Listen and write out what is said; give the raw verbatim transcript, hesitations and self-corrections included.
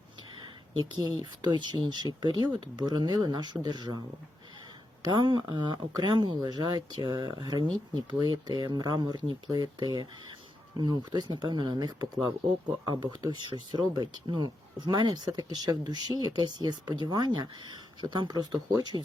які в той чи інший період боронили нашу державу. Там е, окремо лежать е, гранітні плити, мраморні плити. Ну, хтось, напевно, на них поклав око або хтось щось робить. Ну, в мене все-таки ще в душі якесь є сподівання, що там просто хочуть.